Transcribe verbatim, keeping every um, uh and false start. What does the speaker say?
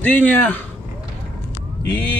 И.